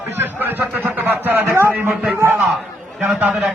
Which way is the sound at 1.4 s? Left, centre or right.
Right.